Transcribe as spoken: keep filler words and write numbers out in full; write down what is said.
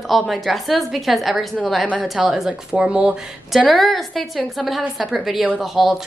All my dresses, because every single night at my hotel is like formal dinner. Stay tuned because I'm gonna have a separate video with a haul.